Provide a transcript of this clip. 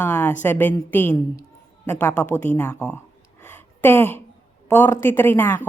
Mga 17, nagpapaputi na ako. Te, 43 na ako.